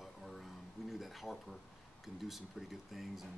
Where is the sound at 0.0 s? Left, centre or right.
Centre.